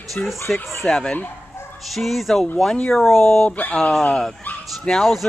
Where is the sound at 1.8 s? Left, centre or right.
Centre.